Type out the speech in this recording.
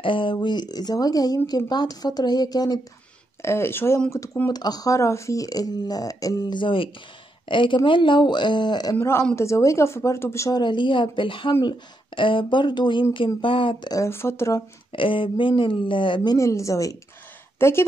وزواجها يمكن بعد فترة هي كانت شوية ممكن تكون متأخرة في الزواج. كمان لو امرأة متزوجة فبرضو بشارة ليها بالحمل، برضو يمكن بعد فترة من الزواج. ده كده.